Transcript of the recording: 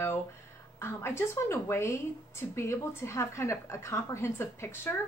I just wanted a way to be able to have kind of a comprehensive picture.